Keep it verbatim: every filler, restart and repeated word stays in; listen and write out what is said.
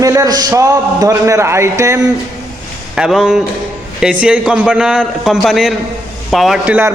মিলের সব ধরনের আইটেম এবং এসিআই কোম্পানার কোম্পানির পাওয়ার টিলার।